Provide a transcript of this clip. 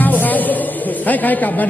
ครับ ให้ใครกลับมา